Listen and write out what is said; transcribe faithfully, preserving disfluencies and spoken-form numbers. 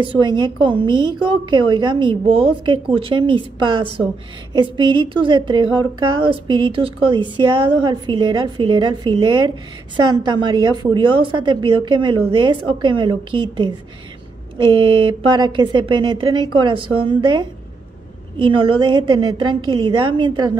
Sueñe conmigo, que oiga mi voz, que escuche mis pasos. Espíritus de Trejo ahorcado, espíritus codiciados, alfiler, alfiler, alfiler, Santa María Furiosa, te pido que me lo des o que me lo quites, eh, para que se penetre en el corazón de y no lo deje tener tranquilidad mientras no.